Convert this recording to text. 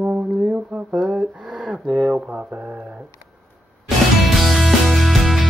Little puppet, little puppet.